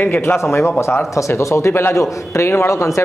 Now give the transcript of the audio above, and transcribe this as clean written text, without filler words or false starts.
કેટલા સમયમાં પસાર થશે? તો સૌથી પહેલા જો ટ્રેન વાળો કન્સેપ્ટ.